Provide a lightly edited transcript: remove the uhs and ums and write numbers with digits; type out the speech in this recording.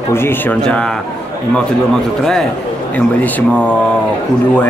Position già in Moto 2 Moto 3 e un bellissimo Q2.